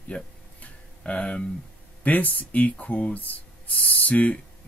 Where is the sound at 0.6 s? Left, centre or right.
Left.